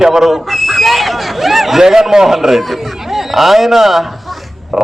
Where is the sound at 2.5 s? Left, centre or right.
Centre.